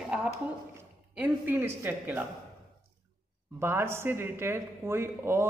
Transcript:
आप इन तीन स्टेप के अलावा बाहर से रिलेटेड कोई और।